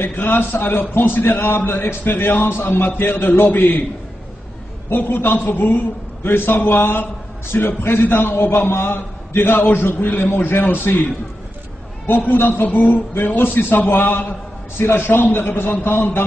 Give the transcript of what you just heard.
Et grâce à leur considérable expérience en matière de lobbying. Beaucoup d'entre vous veulent savoir si le président Obama dira aujourd'hui le mot génocide. Beaucoup d'entre vous veulent aussi savoir si la Chambre des représentants.